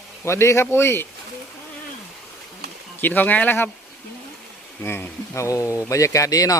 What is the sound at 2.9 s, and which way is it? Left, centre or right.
Speech, left.